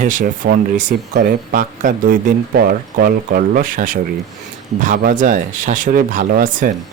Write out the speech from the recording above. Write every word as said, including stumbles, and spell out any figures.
হেসে phone receive করে পাক্কা দুই দিন পর কল করলো শাশুড়ি। ভাবা যায়, শাশুড়ি ভালো আছেন?